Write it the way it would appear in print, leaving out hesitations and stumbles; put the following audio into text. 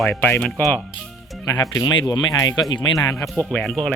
ล่อยไปมันก็ นะครับ ถึงไม่หลวมไม่ไอก็อีกไม่นานครับ พวกแหวนพวกอะไร